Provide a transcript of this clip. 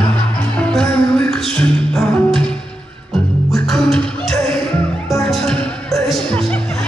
Baby, we could strip it down. We could take it back to the basics.